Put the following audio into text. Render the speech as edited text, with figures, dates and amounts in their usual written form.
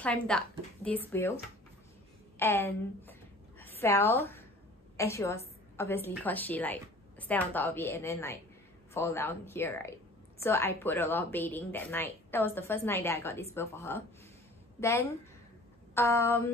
Climbed up this wheel and fell, and she was obviously, cause she like stand on top of it and then like fall down here, right? So I put a lot of bedding that night. That was the first night that I got this wheel for her. Then